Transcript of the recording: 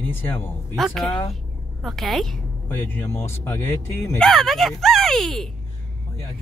Iniziamo pizza. Ok. Poi aggiungiamo spaghetti. No, ma che fai? Poi.